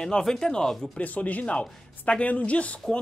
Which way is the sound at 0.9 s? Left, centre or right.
Left.